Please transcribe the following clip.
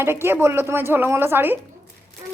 এটা কে বললো তোমায় ঝলমলো শাড়ি?